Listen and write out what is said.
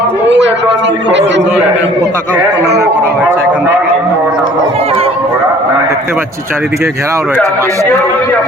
সুন্দর একটা পতাকা উত্তোলন করা হয়েছে এখান থেকে। দেখতে পাচ্ছি চারিদিকে ঘেরাও রয়েছে বাঁশ।